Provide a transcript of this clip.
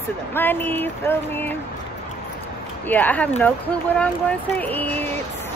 To the money, you feel me? Yeah, I have no clue what I'm going to eat.